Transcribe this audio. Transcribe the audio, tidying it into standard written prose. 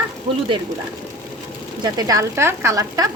হলুদের গুঁড়া, যাতে ডালটার কালারটা।